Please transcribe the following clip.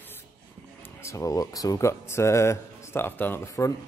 Let's have a look. So we've got, start off down at the front.